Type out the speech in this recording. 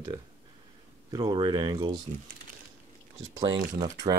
To get all the right angles and just playing with enough